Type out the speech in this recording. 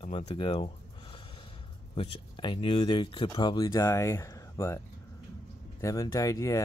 A month ago, which I knew they could probably die, but they haven't died yet.